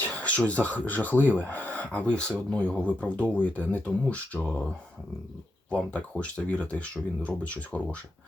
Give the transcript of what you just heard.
Щось жахливе, а ви все одно його виправдовуєте не тому, що вам так хочеться вірити, що він робить щось хороше.